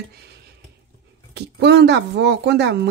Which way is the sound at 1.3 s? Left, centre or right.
Right.